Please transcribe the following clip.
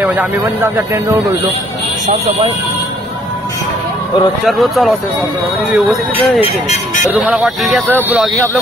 म्हणजे आम्ही पण आमच्या टेंटजवळ बघितलो, साफसफाई रोजच्या रोज चालू असते साफसफाई, म्हणजे व्यवस्थित हे केले. तर तुम्हाला वाटेल की असं ब्लॉगिंग आपलं.